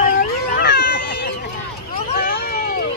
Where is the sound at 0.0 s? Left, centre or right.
Left.